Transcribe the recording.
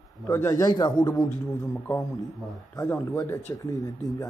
တော့ကြရိုက်တာဟိုတပုံဒီတပုံဆိုမကောင်းဘူးလေ။ဒါကြောင့်လိုအပ်တဲ့အချက်ကလေးနဲ့တင်ပြ။